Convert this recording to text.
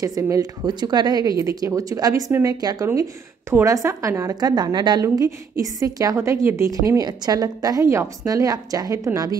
अच्छे से मेल्ट हो चुका रहेगा। ये देखिए हो चुका। अब इसमें मैं क्या करूँगी, थोड़ा सा अनार का दाना डालूंगी। इससे क्या होता है कि ये देखने में अच्छा लगता है। ये ऑप्शनल है, आप चाहे तो ना भी।